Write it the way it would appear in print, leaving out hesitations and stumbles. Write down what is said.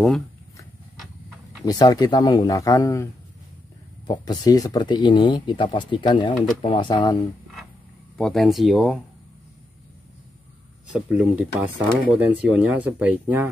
Misal kita menggunakan box besi seperti ini, kita pastikan ya untuk pemasangan potensio, sebelum dipasang potensionya sebaiknya